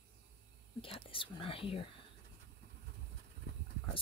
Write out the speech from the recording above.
We got this one right here.